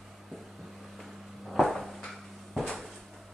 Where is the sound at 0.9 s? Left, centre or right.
Centre.